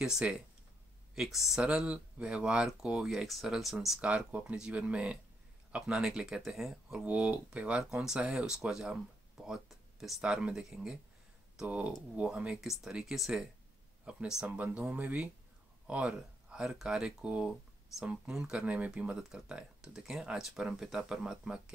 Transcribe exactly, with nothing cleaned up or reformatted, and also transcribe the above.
से एक सरल व्यवहार को या एक सरल संस्कार को अपने जीवन में अपनाने के लिए कहते हैं, और वो व्यवहार कौन सा है उसको आज हम बहुत विस्तार में देखेंगे। तो वो हमें किस तरीके से अपने संबंधों में भी और हर कार्य को संपूर्ण करने में भी मदद करता है। तो देखें आज परमपिता परमात्मा।